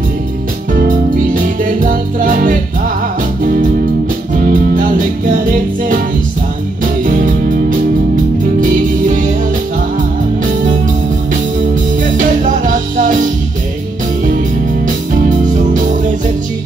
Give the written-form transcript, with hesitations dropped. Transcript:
Figli dell'altra metà, dalle carezze distanti, ricchi di realtà. Che bella razza, accidenti, sono un esercito.